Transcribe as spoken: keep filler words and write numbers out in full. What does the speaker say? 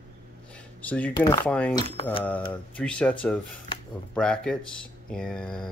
So you're gonna find uh, three sets of, of brackets and